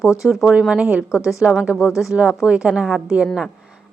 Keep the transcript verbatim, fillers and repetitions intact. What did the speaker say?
প্রচুর পরিমাণে হেল্প করতেছিল, আমাকে বলতেছিল আপু এখানে হাত দিয়েন না।